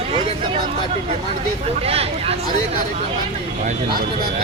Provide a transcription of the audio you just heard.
Bahujan Samaj party demand చేస్తూ అదే కార్యక్రమాన్ని రాష్ట్ర వ్యాప్తంగా.